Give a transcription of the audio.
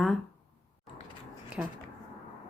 ค่ะ